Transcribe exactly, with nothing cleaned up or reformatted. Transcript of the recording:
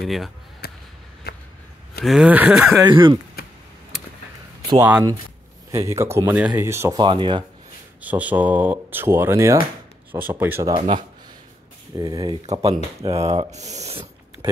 Nia chuan hei hi ka khum ania, hei hi sofa ania, saw saw chhuar ania, saw saw pawisa dahna, eh hei ka pan ahh.